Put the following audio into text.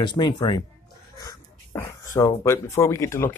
Mainframe. So, but before we get to look